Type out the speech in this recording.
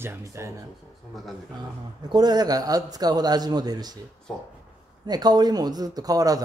じゃんみたいな。そうそうそう、そんな感じかな。これはだから使うほど味も出るし、そうね、香りもずっと変わらず。